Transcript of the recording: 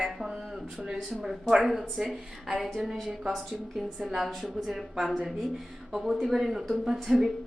এখন 16 ডিসেম্বরের পরে হচ্ছে, আর এই জন্য সে কস্টিউম কিনছে লাল সবুজের পাঞ্জাবি। ও প্রতিবারই নতুন পাঞ্জাবি।